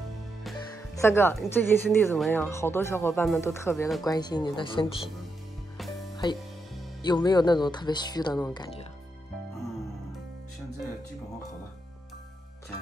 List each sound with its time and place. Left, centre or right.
0.4 s speech: centre
7.0 s speech: centre